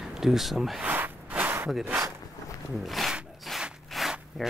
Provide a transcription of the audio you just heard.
Do some, look at this. Look at this mess. There.